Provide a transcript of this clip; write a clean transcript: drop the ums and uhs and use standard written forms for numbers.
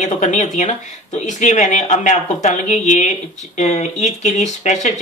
तो करनी होती है ना, तो इसलिए मैंने अब मैं आपको बताने लगी ये ईद के लिए स्पेशल।